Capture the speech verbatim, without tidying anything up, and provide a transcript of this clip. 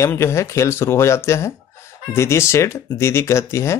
जो है, खेल शुरू हो जाते हैं। दीदी सेड, दीदी कहती है।